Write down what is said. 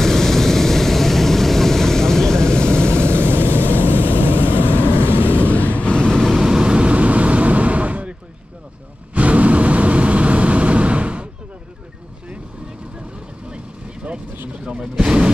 Rychlejší ten asi, jo.